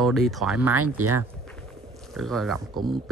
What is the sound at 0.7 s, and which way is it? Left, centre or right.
Speech, right.